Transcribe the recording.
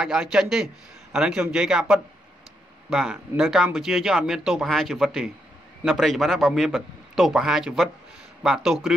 ឲ្យចេញទេអាហ្នឹងខ្ញុំនិយាយការពិតបាទនៅកម្ពុជាយើងអត់មានទោសប្រហារជីវិតទេណាប្រិយមិត្តណាបើមានទោសប្រហារជីវិតបាទទោសគ្រឿង។